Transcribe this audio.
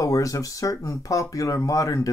Followers of certain popular modern